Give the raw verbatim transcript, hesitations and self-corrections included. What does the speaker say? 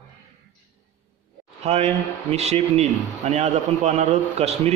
हाय, मी chef नील आणि आज आपण पाहणार आहोत काश्मीरी.